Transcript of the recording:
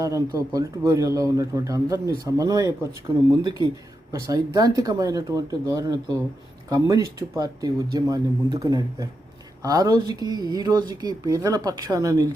Polit బ్యూరోలో ఉన్నటువంటి అందరినీ సమన్వయపరుచుకుని ముందుకి ఒక సైద్ధాంతికమైనటువంటి ధోరణితో కమ్యూనిస్టు పార్టీ ఉద్యమాన్ని ముందుకు నడిపారు. ఆ రోజుకి ఈ రోజుకి పేదల పక్షాన నిలిచి.